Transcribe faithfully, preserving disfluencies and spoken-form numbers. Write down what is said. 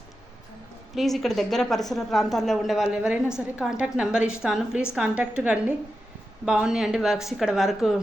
Please ఇక్కడ దగ్గర పరిసర ప్రాంతాల్లో ఉండే వాళ్ళు ఎవరైనా సరే కాంటాక్ట్ నెంబర్ ఇస్తాను, ప్లీజ్ కాంటాక్ట్ కండి. బాగున్నాయండి వర్క్స్ ఇక్కడ వర్క్.